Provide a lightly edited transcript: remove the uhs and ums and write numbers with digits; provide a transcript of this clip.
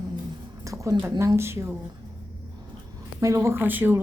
ทุกคนแบบนั่งชิล ไม่รู้ว่าเขาชิล